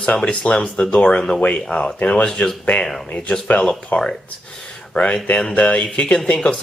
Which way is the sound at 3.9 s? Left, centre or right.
Left.